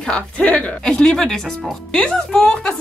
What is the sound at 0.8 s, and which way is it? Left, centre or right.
Speech, centre.